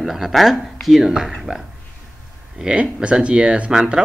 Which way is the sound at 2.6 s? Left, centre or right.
Centre.